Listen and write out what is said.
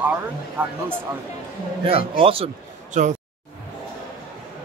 Are most are. Yeah, awesome. So.